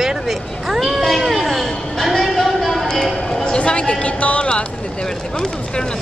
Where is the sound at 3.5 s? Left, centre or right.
Left.